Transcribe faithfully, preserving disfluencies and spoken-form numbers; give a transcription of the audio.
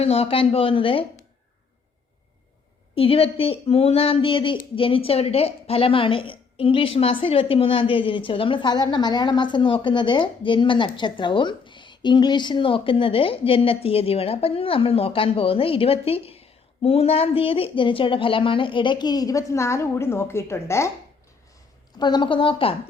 നോക്കാൻ പോകുന്നത് ഇരുപത്തി മൂന്നാം തീയതി ജനിച്ചവരുടെ ഫലമാണ്. ഇംഗ്ലീഷ് മാസം ഇരുപത്തി മൂന്നാം തീയതി ജനിച്ചവർ. നമ്മൾ സാധാരണ മലയാള മാസം നോക്കുന്നത് ജന്മനക്ഷത്രവും ഇംഗ്ലീഷിൽ നോക്കുന്നത് ജനനത്തീയതിയുമാണ്. അപ്പം ഇന്ന് നമ്മൾ നോക്കാൻ പോകുന്നത് ഇരുപത്തി മൂന്നാം തീയതി ജനിച്ചവരുടെ ഫലമാണ്. ഇടയ്ക്ക് ഇരുപത്തിനാല് കൂടി നോക്കിയിട്ടുണ്ട്. അപ്പോൾ നമുക്ക് നോക്കാം.